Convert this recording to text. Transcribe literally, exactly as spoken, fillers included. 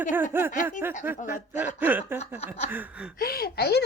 아이, 다 먹었다. 아이.